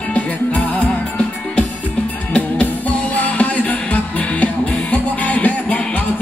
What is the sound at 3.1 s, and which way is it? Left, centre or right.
Music, left.